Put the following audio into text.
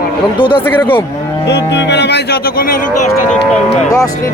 এবং দুধ আছে কিরকম? দুধ দুই বেলা ভাই যত কমে আছে 10টা দুধ পাবে ভাই। 10 লিটার।